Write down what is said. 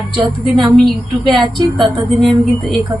যতদিন আমি ইউটিউবে আছি ততদিনই আমি কিন্তু এই কথা।